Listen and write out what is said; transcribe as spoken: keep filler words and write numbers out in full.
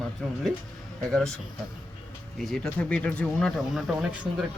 মাত্র অনলি এগারোশো টাকা। এই যে এটা থাকবে, এটার যে ওনাটা, ওনাটা অনেক সুন্দর একটা।